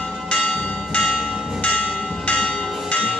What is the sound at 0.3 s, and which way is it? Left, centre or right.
Church bell, left.